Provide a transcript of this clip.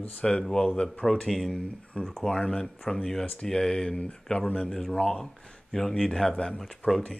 Said, well, the protein requirement from the USDA and government is wrong. You don't need to have that much protein.